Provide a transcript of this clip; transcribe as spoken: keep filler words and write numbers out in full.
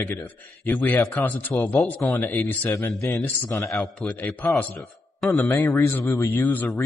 Negative. If we have constant twelve volts going to eighty-seven, then this is gonna output a positive. One of the main reasons we would use a